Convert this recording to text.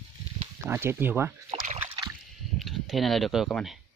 Cá chết nhiều quá. Thế này là được rồi các bạn này.